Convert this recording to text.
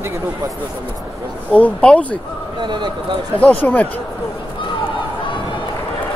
Digne ruku pa se došao mjesto. U pauzi? Ne, kad završimo. Kad završimo meč.